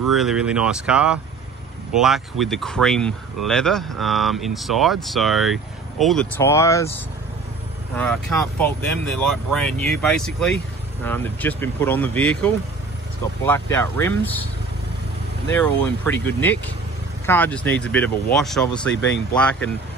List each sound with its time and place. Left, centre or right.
0.1 s speech: centre
7.9 s speech: centre
15.5 s speech: centre